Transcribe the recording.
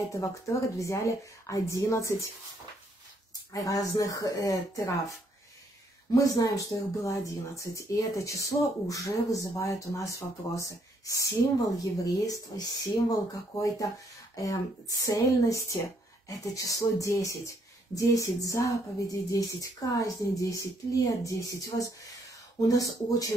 Этого кторет взяли 11 разных трав. Мы знаем, что их было 11, и это число уже вызывает у нас вопросы. Символ еврейства, символ какой-то цельности – это число 10. 10 заповедей, 10 казней, 10 лет, 10 воз. У нас очень